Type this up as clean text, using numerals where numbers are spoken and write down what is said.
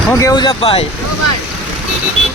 હું કેવું છે ભાઈ?